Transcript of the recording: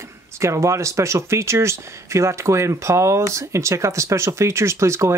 It's got a lot of special features. If you'd like to go ahead and pause and check out the special features, please go ahead.